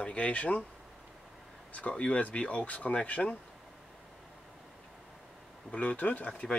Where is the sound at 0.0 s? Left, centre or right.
Left.